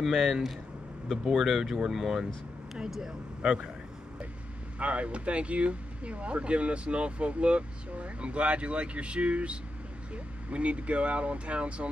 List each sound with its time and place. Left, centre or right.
0.1 s speech: centre
3.4 s speech: right
4.7 s speech: right